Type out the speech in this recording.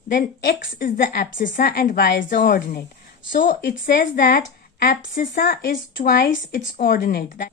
Then x is the abscissa and y is the ordinate. So it says that abscissa is twice its ordinate.